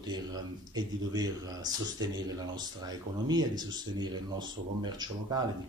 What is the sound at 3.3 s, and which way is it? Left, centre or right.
Speech, centre.